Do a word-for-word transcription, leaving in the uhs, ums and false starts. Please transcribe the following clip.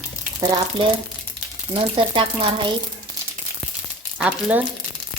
तर आपलं नंतर टाकणार आहे आपलं.